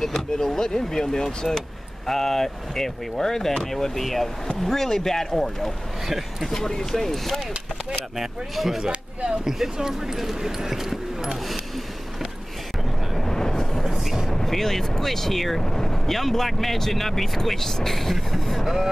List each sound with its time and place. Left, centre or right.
0.1 s speech: centre
2.0 s speech: centre
6.0 s speech: centre
6.5 s speech: centre
8.2 s speech: centre
13.2 s vehicle: centre
13.8 s a sound: centre
14.3 s speech: centre
15.6 s speech: centre
16.1 s speech: centre